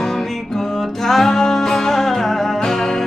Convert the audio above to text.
তুমি কোথায়?